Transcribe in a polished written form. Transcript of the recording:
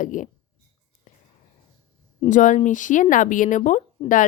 লাগে। জল মিশিয়ে নাবিয়ে নেব ডাল।